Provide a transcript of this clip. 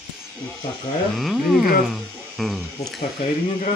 Вот такая Ленинград. Вот такая Ленинград.